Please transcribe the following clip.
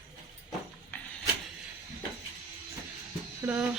थोडं.